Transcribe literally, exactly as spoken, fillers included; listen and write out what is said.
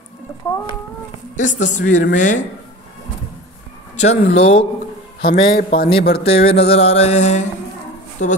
इस तस्वीर में चंद लोग हमें पानी भरते हुए नज़र आ रहे हैं। तो।